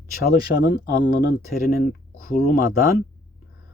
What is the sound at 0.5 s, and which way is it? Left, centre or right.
A man's voice, left.